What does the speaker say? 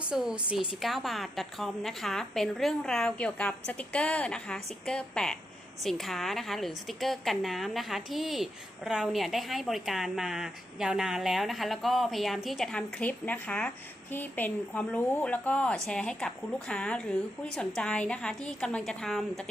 สู่ 49 บาท .com นะคะ เป็นเรื่องราวเกี่ยวกับสติกเกอร์นะคะ สติกเกอร์แปะสินค้านะคะ หรือสติกเกอร์กันน้ำนะคะ ที่เราเนี่ยได้ให้บริการมายาวนานแล้วนะคะ แล้วก็พยายามที่จะทำคลิปนะคะ ที่เป็นความรู้แล้วก็แชร์ให้กับคุณลูกค้าหรือผู้ที่สนใจนะคะ ที่กำลังจะทำสติ